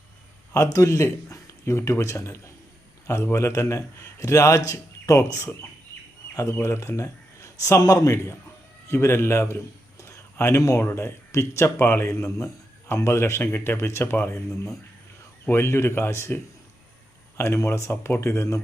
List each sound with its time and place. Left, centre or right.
0.5 s a man's voice: left
6.5 s speech: left
10.0 s a sound: left
10.8 s a man's voice: left